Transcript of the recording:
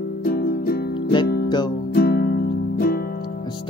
Let go.